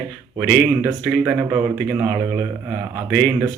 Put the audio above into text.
ഒരേ ഇൻഡസ്ട്രിയിൽ തന്നെ പ്രവർത്തിക്കുന്ന ആളുകൾ അതേ ഇൻഡസ്ട്രി.